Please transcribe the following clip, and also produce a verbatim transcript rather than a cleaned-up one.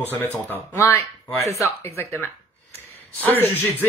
Au sommet de son temple. Ouais, Ouais. c'est ça, exactement. Ceux jugés dignes.